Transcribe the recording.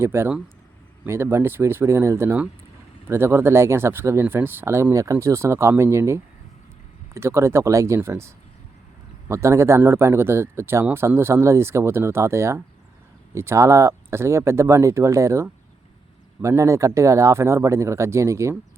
చెప్పారు. మేమైతే బండి స్పీడ్గానే వెళ్తున్నాం. ప్రతి ఒక్కరైతే like and subscribe చేయండి ఫ్రెండ్స్. అలాగే మీరు ఎక్కడి నుంచి చూస్తున్నారో కామెంట్ చేయండి. ప్రతి ఒక్కరైతే ఒక లైక్ చేయండి ఫ్రెండ్స్. మొత్తానికైతే అన్లోడ్ పాయింట్కి వచ్చాము. సందు సందులో తీసుకుపోతున్నారు తాతయ్య. ఇది చాలా అసలుకే పెద్ద బండి, 12 టైరు బండి అనేది కరెక్ట్గా half an hour పట్టింది ఇక్కడ కట్ చేయడానికి.